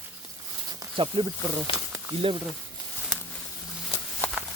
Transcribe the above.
ಚಪ್ಪಲಿ ಬಿಟ್ಬಿಡ್ರು, ಇಲ್ಲೇ ಬಿಡ್ರು.